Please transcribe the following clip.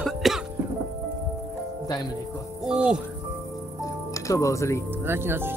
Daj mlieko. To bol zlý. Začína.